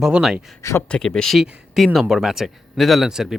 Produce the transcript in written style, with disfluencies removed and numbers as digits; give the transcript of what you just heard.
সম্ভাবনাই সব থেকে বেশি 3 নম্বর ম্যাচে নেদারল্যান্ডসের।